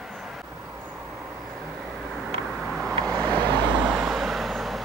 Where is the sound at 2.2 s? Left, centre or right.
Centre.